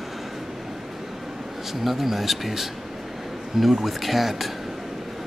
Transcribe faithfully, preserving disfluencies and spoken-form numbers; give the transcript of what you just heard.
It's another nice piece. Nude with cat.